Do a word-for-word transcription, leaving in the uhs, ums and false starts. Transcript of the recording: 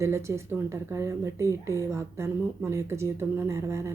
చేస్తూ ఉంటారు. కాబట్టి ఇట్టి వాగ్దానము మన యొక్క జీవితంలో నెరవేరాలి.